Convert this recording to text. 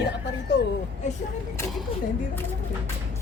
Ka pa rito. Eh, siya rin ito na, hindi naman ako eh.